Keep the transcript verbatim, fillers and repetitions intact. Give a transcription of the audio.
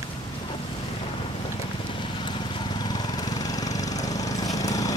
(no speech)